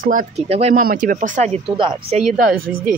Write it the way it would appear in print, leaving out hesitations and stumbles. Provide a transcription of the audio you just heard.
Сладкий, давай мама тебя посадит туда. Вся еда же здесь.